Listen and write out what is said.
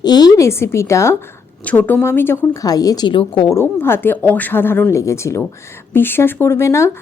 এই রেসিপিটা ছোটো মামি যখন খাইয়েছিল গরম ভাতে অসাধারণ লেগেছিল, বিশ্বাস করবে না।